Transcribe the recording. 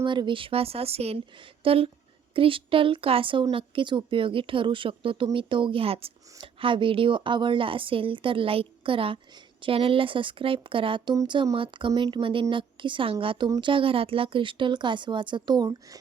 विश्वास असेल तर क्रिस्टल कासव नक्कीच उपयोगी ठरू शकतो, तुम्ही तो घ्याच. हा व्हिडिओ आवडला असेल तर लाईक करा, चॅनलला सबस्क्राईब करा. तुमचं मत कमेंटमध्ये नक्की सांगा. तुमच्या घरातला क्रिस्टल कासवाचं तोंड.